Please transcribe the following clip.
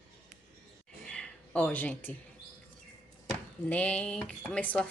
Ó, gente, nem começou a